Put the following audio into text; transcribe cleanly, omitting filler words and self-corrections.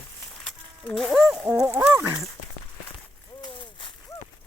Oo, oo.